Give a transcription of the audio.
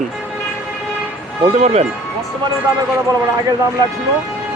বলতে পারবেন? বর্তমানে দামের কথা বলবো না, আগের দাম লাগছিল।